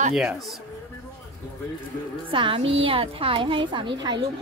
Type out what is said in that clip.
Yes. สามีอ่ะถ่ายให้สามีถ่ายรูป。